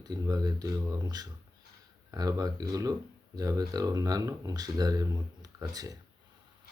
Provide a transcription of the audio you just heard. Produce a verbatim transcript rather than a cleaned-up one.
তিন ভাগের দুই অংশ, আর বাকিগুলো যাবে তার অন্যান্য অংশীদারের কাছে।